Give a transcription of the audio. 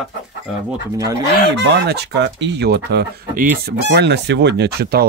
Вот у меня алюминий, баночка и йод. И буквально сегодня читал.